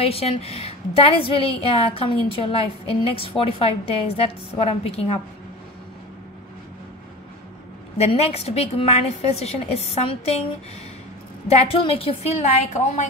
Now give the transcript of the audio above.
That is really coming into your life in next 45 days. That's what I'm picking up. The next big manifestation is something that will make you feel like, oh my